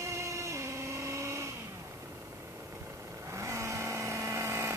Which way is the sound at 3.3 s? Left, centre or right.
Right.